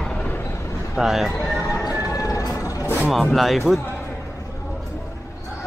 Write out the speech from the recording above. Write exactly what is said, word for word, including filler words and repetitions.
Tayo. Mga plywood.